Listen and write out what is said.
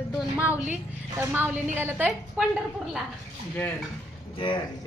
दोन माऊली, तर माऊली निघाल्या तर पंढरपूरला. जय हरी. जय हरी.